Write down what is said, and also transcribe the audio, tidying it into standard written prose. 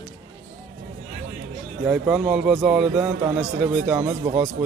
Yaypan mol bozoridan tanishtirib o'tamiz. Bo'g'oz.